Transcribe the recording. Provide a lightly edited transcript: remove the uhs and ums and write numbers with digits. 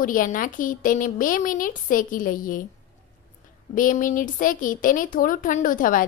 નાખી તેને 2 મિનિટ શેકી લઈએ. 2 મિનિટ શેકી તેને થોડું ઠંડુ થવા.